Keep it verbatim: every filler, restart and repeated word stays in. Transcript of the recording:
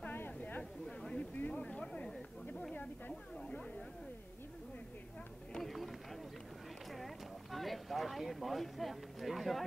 Ja, i byen. Jeg bor heroppe i Danmark. Der er sket meget.